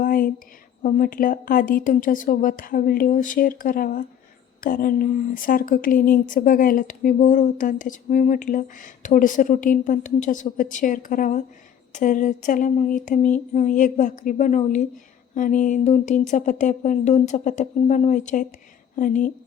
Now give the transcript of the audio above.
आहेत. म्हटलं आधी तुमच्यासोबत हा व्हिडिओ शेअर करावा, कारण सारखं क्लिनिंगचं बघायला तुम्ही बोर होता, त्याच्यामुळे म्हटलं थोडंसं रुटीन पण तुमच्यासोबत शेअर करावं. तर चला मग इथं मी एक भाकरी बनवली आणि 2-3 चपात्या पण, 2 चपात्या पण बनवायच्या आहेत आणि.